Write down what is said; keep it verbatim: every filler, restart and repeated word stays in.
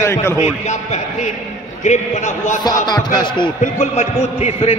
Ankle hold. क्या बेहतरीन grip बना हुआ था, सात आठ का स्कोर। बिल्कुल मजबूत थी सुरेंद्र।